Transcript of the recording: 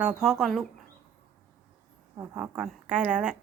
รอพ่อก่อนลูก รอพ่อก่อน ใกล้แล้วแหละ